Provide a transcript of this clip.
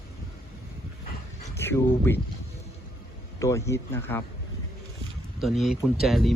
คิวบิก ตัวฮิตนะครับ ตัวนี้กุญแจรี